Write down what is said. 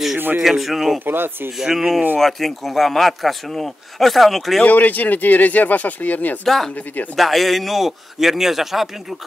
Și mă tem să nu ating cumva matca, să nu... Ăsta nucleu. Eu reginele de rezervă așa și le iernez, da, cum le vedeți. Da, ei nu iernez așa pentru că.